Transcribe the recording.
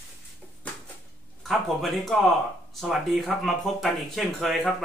ครับผมวันนี้ก็สวัสดีครับมาพบกันอีกเช่นเคยครับ